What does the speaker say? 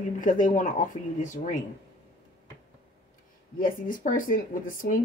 You because they want to offer you this ring. Yes, see this person with the swing.